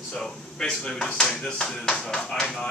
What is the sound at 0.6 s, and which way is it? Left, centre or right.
Speech, centre.